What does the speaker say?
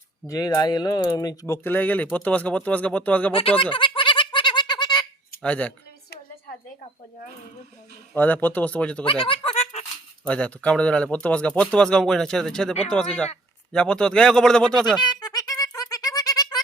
যেই রায় এলো উনি বকতে লেগে গেলি, পড়তে বাসকা, পড়তে বাসকা, পড়তে বাসকা, পড়তে বাসকা। আয় দেখ, ওই দেখ, পড়তে বসতে বলছে তোকে, দেখ, ওই দেখ, তো কামড়ে দেবে নাহলে। পড়তে বাসকা, পড়তে বাসকা, করিস না, ছেড়ে দে, ছেড়ে দে, পড়তে বাসকা, যা যা, পড়তে বাসকা, এই ওকে বলে দে, পড়তে বাসকা।